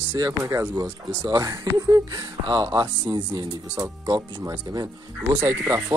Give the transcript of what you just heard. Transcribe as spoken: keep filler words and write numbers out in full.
Sei como é que elas gostam, pessoal. Ó, a cinzinha ali, pessoal, top demais, tá vendo? Eu vou sair aqui pra fora.